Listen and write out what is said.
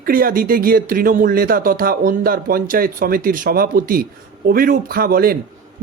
প্রতিক্রিয়া দিতে গিয়ে তৃণমূল নেতা তথা ওন্দার পঞ্চায়েত সমিতির সভাপতি অভিরূপ খাঁ বলেন,